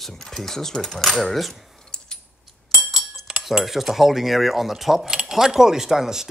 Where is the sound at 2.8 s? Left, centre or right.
Centre.